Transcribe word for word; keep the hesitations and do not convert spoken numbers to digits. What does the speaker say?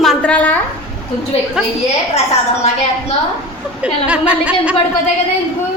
మంత్రాలా? కొంచెం ఎక్కువ ప్రసాదం లాగా వేస్తున్నావు. ఎలాగో మళ్ళీ కింద పడిపోతాయి కదా, ఎందుకు?